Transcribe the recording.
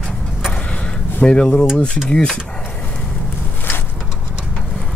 Made it a little loosey-goosey.